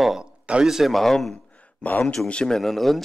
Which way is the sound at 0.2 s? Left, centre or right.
Centre.